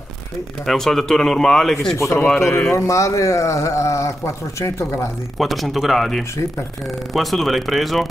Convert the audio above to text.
Sì, è un saldatore normale che si può trovare. Saldatore normale a 400 gradi. 400 gradi? Sì, perché. Questo dove l'hai preso?